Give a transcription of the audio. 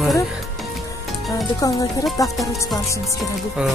Kirib, do'konga kirib daftar ruchka olishimiz kerak. Bu.